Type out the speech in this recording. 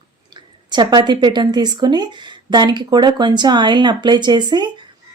చపాతీ పీటను తీసుకుని దానికి కూడా కొంచెం ఆయిల్ని అప్లై చేసి.